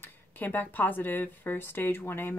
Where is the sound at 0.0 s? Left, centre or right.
Left.